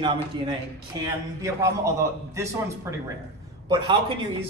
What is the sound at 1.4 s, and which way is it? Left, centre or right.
A man's voice, centre.